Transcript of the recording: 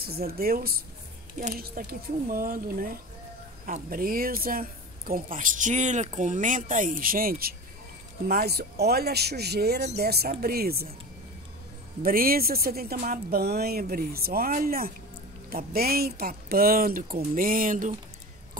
A Deus. E a gente tá aqui filmando, né? A Brisa, compartilha, comenta aí, gente. Mas olha a sujeira dessa Brisa. Brisa, você tem que tomar banho, Brisa. Olha, tá bem papando, comendo.